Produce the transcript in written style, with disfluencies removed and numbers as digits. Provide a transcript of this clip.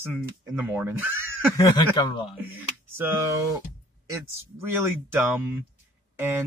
In the morning. Come on. So, it's really dumb, and